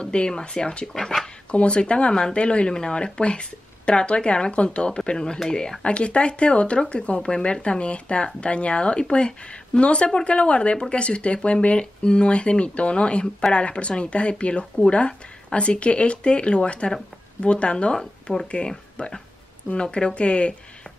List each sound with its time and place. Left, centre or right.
0.0 s speech: left
0.9 s speech: centre
1.5 s speech: left
5.9 s speech: left
18.2 s speech: centre